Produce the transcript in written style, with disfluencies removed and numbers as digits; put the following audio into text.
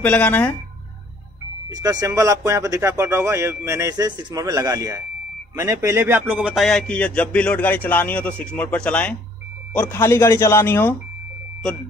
पे लगाना है। इसका सिंबल आपको यहाँ पे दिखाई पड़ रहा होगा, ये मैंने इसे 6 मोड में लगा लिया है। मैंने पहले भी आप लोगों को बताया है कि ये जब भी लोड गाड़ी चलानी हो तो 6 मोड पर चलाएं और खाली गाड़ी चलानी हो तो।